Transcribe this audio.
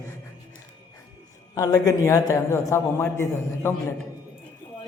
આ લગ્નની હતા, એમ જો થાપો મારી દીધો છે કમ્પ્લીટ.